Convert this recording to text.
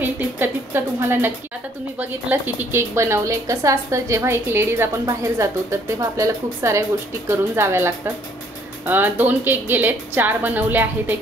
होईल तितकं तितकं तुम्हाला नक्की. आता तुम्ही बघितलं किती केक बनवले. कसं असतं, जेव्हा एक लेडीज आपण बाहेर जातो तर तेव्हा आपल्याला खूप साऱ्या गोष्टी करून जाव्या लागतात. 2 केक गेलेत, 4 बनवले आहेत. एक.